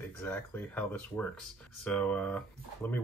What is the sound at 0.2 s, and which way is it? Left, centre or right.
Speech, centre.